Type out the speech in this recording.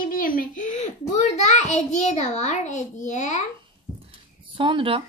Miyim? Burada hediye de var. Hediye. Sonra.